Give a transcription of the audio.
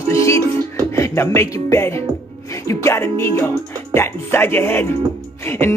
The sheets, now make your bed. You got an ego that inside your head. And